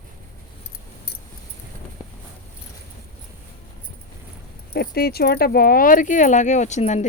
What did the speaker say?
ప్రతి చోట బార్కి అలాగే వచ్చిందండి.